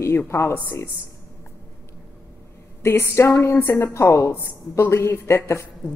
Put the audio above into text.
EU policies. The Estonians and the Poles believe that the